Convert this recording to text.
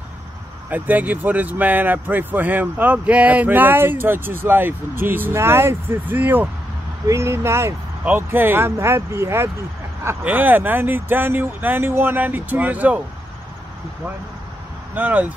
I thank you for this man. I pray for him. Okay, I pray that you touch his life in Jesus' name. Nice to see you. Really nice. Okay. I'm happy, happy. Yeah, 90, 90, 91, 92 years old. No, it's